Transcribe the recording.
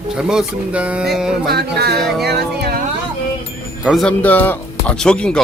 잘 먹었습니다. 네, 많이 감사합니다. 파세요. 안녕하세요. 감사합니다. 아, 저긴가?